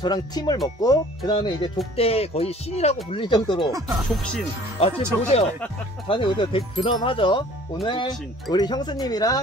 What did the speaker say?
저랑 팀을 먹고 그 다음에 이제 족대 거의 신이라고 불릴 정도로 족신. 아, 지금 보세요. 자세 보세요. 되게 근엄하죠? 오늘 족신. 우리 형수님이랑.